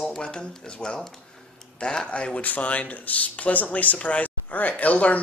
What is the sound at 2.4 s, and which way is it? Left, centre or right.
Speech, left.